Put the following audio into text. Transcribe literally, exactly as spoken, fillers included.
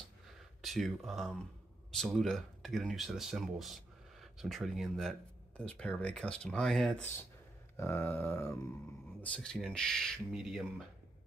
To um, Saluda to get a new set of cymbals. So I'm trading in that those pair of A custom hi-hats, um, the sixteen inch medium.